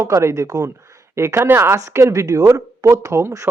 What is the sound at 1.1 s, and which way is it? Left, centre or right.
Speech, right.